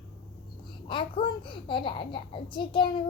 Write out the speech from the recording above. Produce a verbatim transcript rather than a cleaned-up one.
এখন চিকেন।